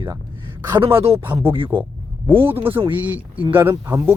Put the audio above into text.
카르마도 반복이고 모든 것은 우리 인간은 반복.